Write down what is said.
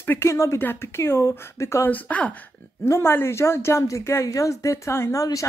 Pikin no be their pikin o, because normally you just jam the girl, you just date her, you no reach.